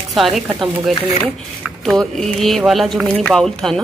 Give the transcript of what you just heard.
सारे ख़त्म हो गए थे मेरे। तो ये वाला जो मिनी बाउल था ना।